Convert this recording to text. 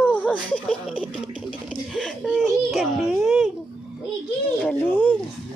Ay, galing. Galing.